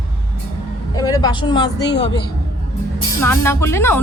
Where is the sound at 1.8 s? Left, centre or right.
Left.